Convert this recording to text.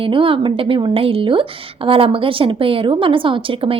అంటే మేమున్న ఇల్లు. వాళ్ళ అమ్మగారు చనిపోయారు. మన సంవత్సరికం.